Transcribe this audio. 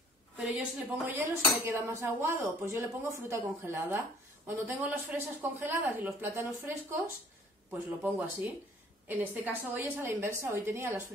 Pero yo si le pongo hielo se me queda más aguado, pues yo le pongo fruta congelada. Cuando tengo las fresas congeladas y los plátanos frescos, pues lo pongo así. En este caso hoy es a la inversa, hoy tenía las